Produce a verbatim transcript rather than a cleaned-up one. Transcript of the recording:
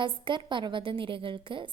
Zanskar പർവ്വതനിരകൾക്ക്.